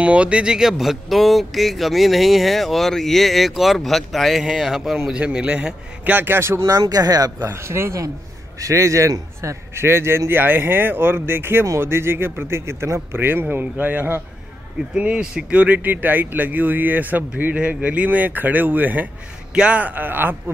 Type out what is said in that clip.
मोदी जी के भक्तों की कमी नहीं है और ये एक और भक्त आए हैं यहाँ पर, मुझे मिले हैं। क्या क्या शुभ नाम क्या है आपका? श्रेय जैन। श्रेय जैन सर। श्रेय जैन जी आए हैं और देखिए मोदी जी के प्रति कितना प्रेम है उनका। यहाँ इतनी सिक्योरिटी टाइट लगी हुई है, सब भीड़ है, गली में खड़े हुए हैं। क्या आप